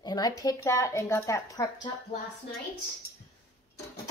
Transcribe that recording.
And I picked that and got that prepped up last night.